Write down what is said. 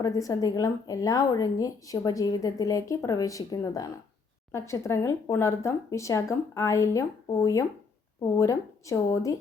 പ്രതിസന്ധികളും എല്ലാം ഒഴിഞ്ഞ് ശുഭജീവിതത്തിലേക്ക് പ്രവേശിക്കുന്നതാണ്. നക്ഷത്രങ്ങൾ: പുണർതം, വിശാഖം, ആയില്യം, പൂയം, പൂരം, ചോതി.